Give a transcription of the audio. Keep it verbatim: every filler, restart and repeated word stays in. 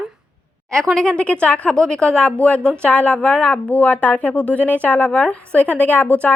এখন এখান থেকে চা খাবো, because আব্বু একদম চা লাভার। আব্বু আর তারফি আপু দুজনেই চা লাভার। সো এখান থেকে আব্বু চা।